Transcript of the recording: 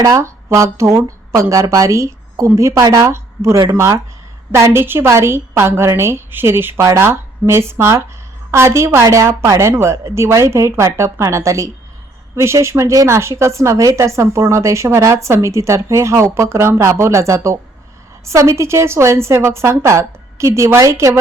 वाघधोंड, पंगारबारी, कुंभीपाडा, बुरडमाळ, दांडीची बारी, पांघरणे, शिरीषपाडा, मेसमाळ आदी वाड्या पाड्यांवर दिवाळी भेट वाटप करण्यात आली. विशेष म्हणजे नाशिकच नव्हे तर संपूर्ण देशभरात समितीतर्फे हा उपक्रम राबवला जातो. समितीचे स्वयंसेवक सांगतात की दिवाळी केवळ